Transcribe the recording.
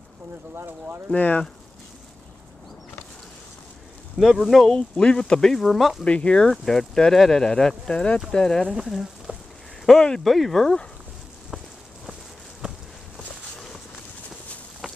When there's a lot of water. Yeah. Never know. Leave it the beaver might be here. Da, da, da, da, da, da, da, da, da, da. Hey, beaver.